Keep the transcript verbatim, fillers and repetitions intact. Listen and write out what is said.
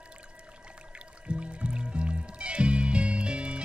(no speech)